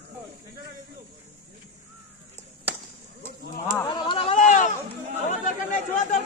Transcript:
ভালো ভালো ভালো, দরকার নেই, ছোড়ার দরকার।